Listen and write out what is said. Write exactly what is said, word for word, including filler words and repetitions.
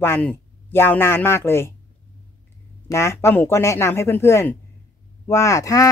วัน ยาวนานมากเลย นะป้าหมูก็แนะนำให้เพื่อนๆ ว่าถ้า